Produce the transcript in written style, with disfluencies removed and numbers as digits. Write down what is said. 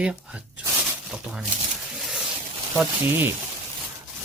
아, 좀 똑똑하네. 토마티.